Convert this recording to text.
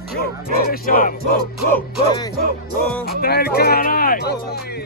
Até ele, caralho!